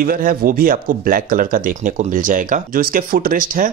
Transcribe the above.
Liver है वो भी आपको ब्लैक कलर का देखने को मिल जाएगा। जो इसके फुट रेस्ट है।